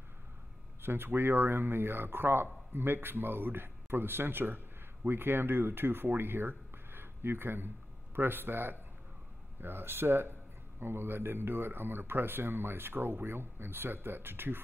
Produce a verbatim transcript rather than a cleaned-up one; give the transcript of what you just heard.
Since we are in the uh, crop mix mode for the sensor, we can do the two forty here. You can press that, uh, set, although that didn't do it. I'm gonna press in my scroll wheel and set that to two